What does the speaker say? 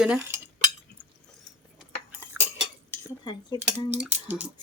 นะ ก็ถ่ายคลิปไปทางนี้